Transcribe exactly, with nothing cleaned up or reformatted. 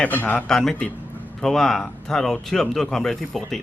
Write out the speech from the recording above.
ปัญหาการไม่ติด เพราะว่าถ้าเราเชื่อมด้วยความเร็วที่ปกติ